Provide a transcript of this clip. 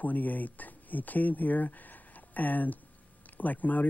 28. He came here and, like Mario.